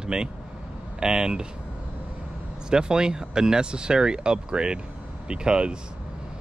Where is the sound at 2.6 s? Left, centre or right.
Centre.